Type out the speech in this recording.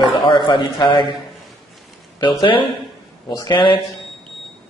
There's an RFID tag built in. We'll scan it.